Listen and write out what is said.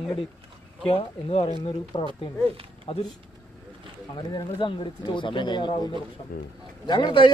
സംഘടിക്കുക എന്ന് പറയുന്ന ഒരു പ്രവൃത്തിയുണ്ട്. അതൊരു അങ്ങനെ ജനങ്ങൾ സംഘടിച്ച് ചോദിക്കാൻ തയ്യാറാവുന്ന പക്ഷം ഞങ്ങൾ.